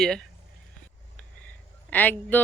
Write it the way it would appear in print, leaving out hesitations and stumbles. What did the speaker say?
একদম।